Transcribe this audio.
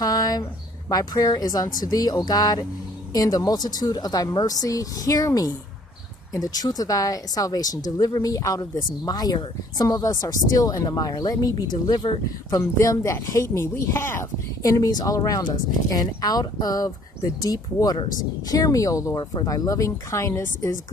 Time, my prayer is unto thee, O God, in the multitude of thy mercy. Hear me in the truth of thy salvation. Deliver me out of this mire. Some of us are still in the mire. Let me be delivered from them that hate me. We have enemies all around us, and out of the deep waters. Hear me, O Lord, for thy loving kindness is